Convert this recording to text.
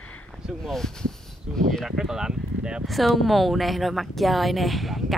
Sương mù dày đặc rất là lạnh, đẹp. Sương mù nè, rồi mặt trời nè.